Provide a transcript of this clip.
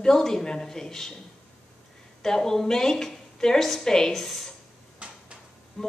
Building renovation that will make their space.